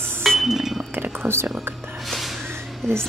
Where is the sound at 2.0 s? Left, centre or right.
Centre.